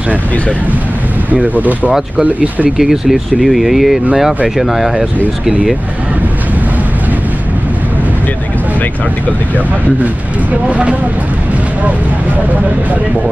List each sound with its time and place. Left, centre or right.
1.3 s speech: right
1.9 s speech: centre
10.7 s speech: right